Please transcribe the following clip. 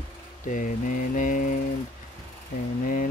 Tenenen. Tenenen.